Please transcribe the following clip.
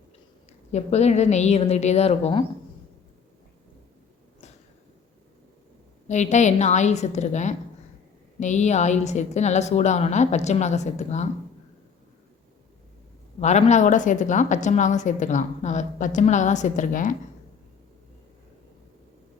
எப்போதும் என்கிட்ட நெய் இருந்துக்கிட்டே தான் இருக்கும். லைட்டாக எண்ணெய் ஆயில் சேர்த்துருக்கேன். நெய் ஆயில் சேர்த்து நல்லா சூடாகணுன்னா பச்சை மிளகாய் சேர்த்துக்கலாம். வரமிளகா கூட சேர்த்துக்கலாம், பச்சை மிளகாவும் சேர்த்துக்கலாம். நான் பச்சை மிளகா தான் சேர்த்துருக்கேன்.